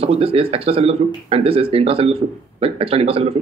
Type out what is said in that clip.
Suppose this is extracellular fluid and this is intracellular fluid, right? Extra and intracellular fluid.